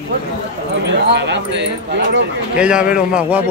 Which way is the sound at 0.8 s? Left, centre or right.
Right.